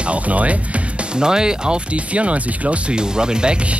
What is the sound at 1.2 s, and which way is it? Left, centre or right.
Speech, right.